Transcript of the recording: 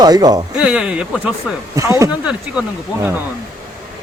아이가? 예, 예뻐졌어요. 4, 5년 전에 찍었는 거 보면은.